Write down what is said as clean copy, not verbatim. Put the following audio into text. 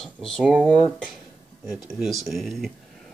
Zoroark. It is a